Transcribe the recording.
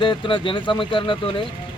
ఎత్తున జన సమీకరణతోనే.